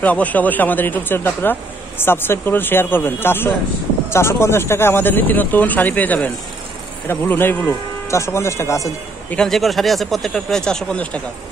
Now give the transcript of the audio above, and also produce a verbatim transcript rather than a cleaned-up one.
অবশ্যই অবশ্যই আমাদের ইউটিউব চ্যানেলটা আপনারা সাবস্ক্রাইব করবেন, শেয়ার করবেন। চারশো চারশো পঞ্চাশ টাকায় আমাদের নিত্য নতুন শাড়ি পেয়ে যাবেন। এটা ব্লু নেই, ব্লু চারশো পঞ্চাশ টাকা আছে। এখানে যে কোনো শাড়ি আছে প্রত্যেকটা প্রায় চারশো পঞ্চাশ টাকা।